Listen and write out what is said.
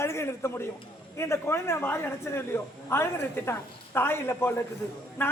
அழுகை நிறுத்த முடியும். இந்த குழந்தை வாரி அணைச்சது இல்லையோ, அழுகை நிறுத்திட்டான். தாய் இல்லை போல இருக்குது. நான்.